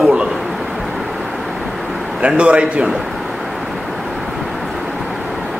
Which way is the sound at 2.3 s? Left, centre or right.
Right.